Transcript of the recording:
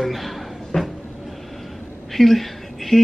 He